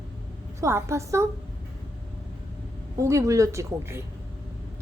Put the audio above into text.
소 아팠어? 모기 물렸지, 거기.